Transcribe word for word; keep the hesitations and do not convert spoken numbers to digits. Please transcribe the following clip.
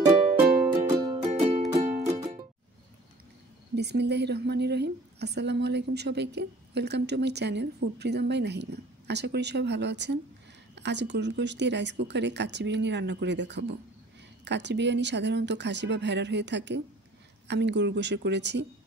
বিসমিল্লাহির রহমানির রহিম। আসসালামু আলাইকুম সবাইকে। Welcome to my channel Food Prism by Nahina. আশা করি সবাই ভালো আছেন। আজ গরুর গোশ দিয়ে রাইস কুকারে কাচ্চি বিরিয়ানি রান্না করে দেখাবো। কাচ্চি বিরিয়ানি সাধারণত খাসি বা ভেড়ার হয়ে থাকে। আমি গরুর গোশের করেছি।